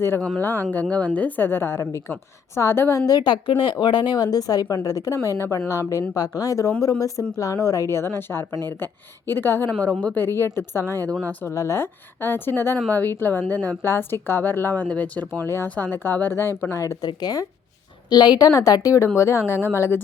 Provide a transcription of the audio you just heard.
சீரகம்லாம் அங்கங்கே வந்து செதற ஆரம்பிக்கும். ஸோ அதை வந்து டக்குன்னு உடனே வந்து சரி பண்ணுறதுக்கு நம்ம என்ன பண்ணலாம் அப்படின்னு பார்க்கலாம். இது ரொம்ப ரொம்ப சிம்பிளான ஒரு ஐடியா தான் நான் ஷேர் பண்ணியிருக்கேன். இதுக்காக நம்ம ரொம்ப பெரிய டிப்ஸ் எல்லாம் எதுவும் நான் சொல்லலை. சின்னதாக நம்ம வீட்டில் வந்து இந்த பிளாஸ்டிக் கவர்லாம் வந்து வச்சுருப்போம் இல்லையா? ஸோ அந்த கவர் தான் இப்போ நான் எடுத்திருக்கேன். லைட்டாக நான் தட்டி விடும்போது அங்கங்கே மிளகு.